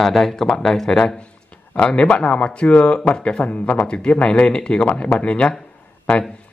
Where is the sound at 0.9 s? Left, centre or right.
Centre.